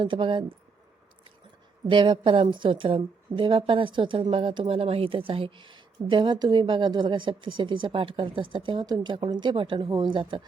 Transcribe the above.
नंतर बघा देवापरम स्तोत्रम. देवापरा स्तोत्रम बघा तुम्हाला माहीतच आहे. जेव्हा तुम्ही बघा दुर्गा सप्तशतीचा पाठ करत असता तेव्हा तुमच्याकडून ते पठण होऊन जातं.